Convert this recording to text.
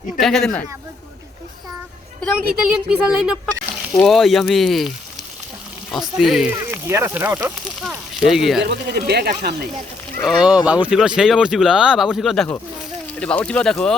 কেন খেতেন না? এটা আমাদের Italian pizza line. ও ইয়ামি, অস্থির। গিয়ার আছে না অটো? সেই গিয়া। ব্যাগ আর সামনে। ও বাবুর্চিগুলো, সেই বাবুর্চিগুলো, বাবুর্চিগুলো দেখো, এটা বাবুর্চিগুলো দেখো।